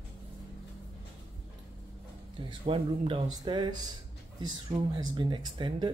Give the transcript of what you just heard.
There is one room downstairs. This room has been extended.